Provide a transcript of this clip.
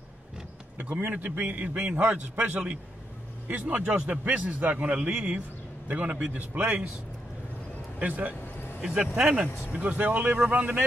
The community is being hurt, especially it's not just the business that are going to leave, they're going to be displaced. It's the tenants, because they all live around the neighborhood.